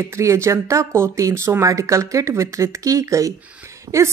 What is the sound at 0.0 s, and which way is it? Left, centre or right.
A woman's voice, right.